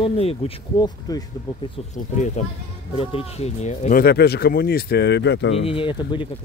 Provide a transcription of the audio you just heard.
Гучков, кто еще был присутствовал при этом, при отречении. Но это опять же коммунисты, ребята. Не-не-не, это были как